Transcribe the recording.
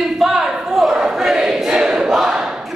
5, 4, 3, 2, 1.